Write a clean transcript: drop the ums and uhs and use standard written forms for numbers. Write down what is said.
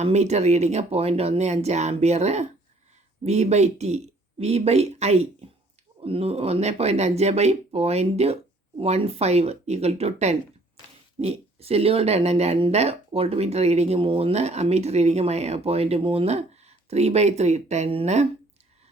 Ammeter reading 0.15 ampere. V by T, V by I 1.5 by 0.15 equal to 10. ഇനി സെല്ലുകളുടെ എണ്ണം 2, volt meter reading 3, ammeter reading 0.3, 3 by 3 10.